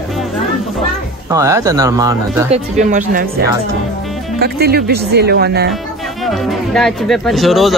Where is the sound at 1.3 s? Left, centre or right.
Centre.